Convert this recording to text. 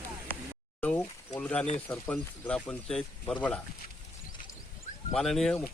कोलगाणे, सरपंच, ग्रामपंचायत बरबडा. माननीय.